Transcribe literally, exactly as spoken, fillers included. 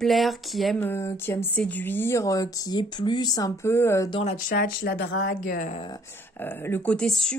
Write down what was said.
Plaire, qui aime, euh, qui aime séduire, euh, qui est plus un peu euh, dans la tchatch, la drague, euh, euh, le côté super.